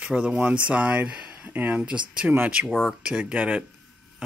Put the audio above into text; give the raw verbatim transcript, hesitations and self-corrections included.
for the one side, and just too much work to get it.